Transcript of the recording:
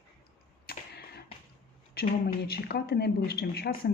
Чого мені чекати найближчим часом?